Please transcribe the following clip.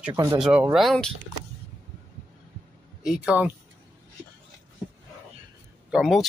Electric windows all round. Econ. Got a multi.